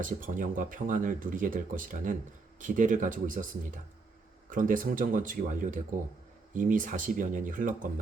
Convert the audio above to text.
다시 번영과 평안을 누리게 될 것이라는 기대를 가지고 있었습니다. 그런데 성전 건축이 완료되고 이미 40여 년이 흘렀건만.